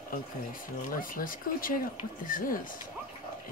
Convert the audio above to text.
Okay, so let's go check out what this is.